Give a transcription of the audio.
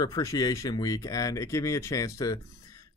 Appreciation Week, and it gave me a chance to